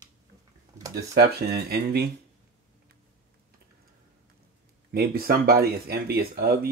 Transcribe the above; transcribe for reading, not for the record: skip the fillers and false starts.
Deception and envy. Maybe somebody is envious of